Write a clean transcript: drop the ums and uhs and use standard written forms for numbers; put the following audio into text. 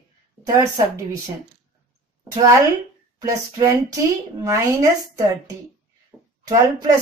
Third subdivision, 12 plus 20 minus 30. 12 plus